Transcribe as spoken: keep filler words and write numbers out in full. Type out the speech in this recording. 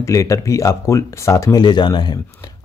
Letter भी आपको साथ में ले जाना है।